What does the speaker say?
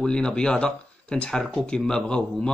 ولينا بياضه كنتحركوا كما بغاو هما.